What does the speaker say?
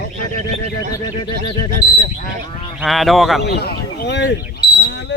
5 ดอกครับ